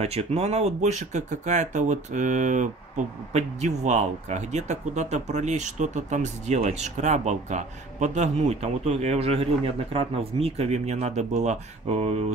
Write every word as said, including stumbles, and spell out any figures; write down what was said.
Значит, но она вот больше как какая-то вот э, поддевалка, где-то куда-то пролезть, что-то там сделать, шкрабалка, подогнуть. Там вот я уже говорил неоднократно, в Микове мне надо было э,